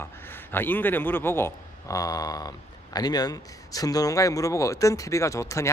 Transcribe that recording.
인근에 물어보고 아니면 선도농가에 물어보고 어떤 퇴비가 좋더냐.